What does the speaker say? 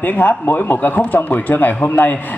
Tiếng hát mỗi một ca khúc trong buổi trưa ngày hôm nay.